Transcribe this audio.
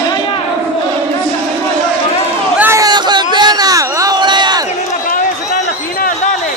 ¡Brian, dejo de pierna! ¡Vamos, Brian! En la cabeza, está en la final, dale.